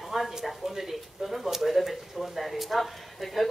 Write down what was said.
정합니다. 오늘이 또는 뭐 몇 월 며칠 좋은 날에서 결국.